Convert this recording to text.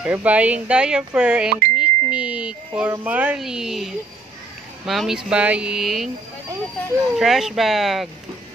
We're buying diaper and Mick Mick for Marley. Mommy's buying trash bag.